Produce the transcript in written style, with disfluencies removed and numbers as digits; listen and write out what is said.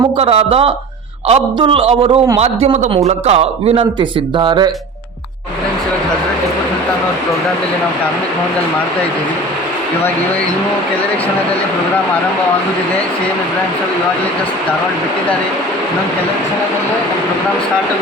ಪ್ರಮುಖರಾದ ಅಬ್ದುಲ್ ಅವರು ಮಾಧ್ಯಮದ ಮೂಲಕ ವಿನಂತಿಸಿದ್ದಾರೆ. ಫ್ರೆಂಡ್ಸ್, ಇವಾಗ ಹಜರತ್ ಟಿಪ್ಪು ಸುಲ್ತಾನ್ ಅವ್ರ ಪ್ರೋಗ್ರಾಮಲ್ಲಿ ನಾವು ಕಾರ್ಮಿಕ ಭವನದಲ್ಲಿ ಮಾಡ್ತಾ ಇದ್ದೀವಿ. ಇವಾಗ ಇನ್ನೂ ಕೆಲವೇ ಕ್ಷಣದಲ್ಲಿ ಪ್ರೋಗ್ರಾಮ್ ಆರಂಭವಾಗುತ್ತಿದೆ. ಸಿಎಂ ಇಬ್ರಾಹಿಂ ಸರ್ ಇವಾಗಲೇ ಜಸ್ಟ್ ಧಾರವಾಡ ಬಿಟ್ಟಿದ್ದಾರೆ. ಇನ್ನೊಂದು ಕೆಲವೇ ಕ್ಷಣದಲ್ಲೇ ನಮ್ಮ ಪ್ರೋಗ್ರಾಮ್ ಸ್ಟಾರ್ಟ್.